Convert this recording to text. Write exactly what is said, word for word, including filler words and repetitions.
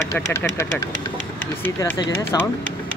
Cut cut cut cut cut cut, इसी तरह से जो है साउंड।